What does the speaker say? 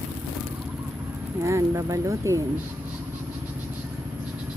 Yan, babalutin.